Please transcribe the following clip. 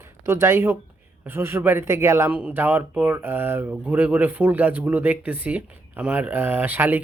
তো যাই হোক, শ্বশুরবাড়িতে গেলাম, যাওয়ার পর ঘুরে ঘুরে ফুল গাছগুলো দেখতেছি। আমার শালিক।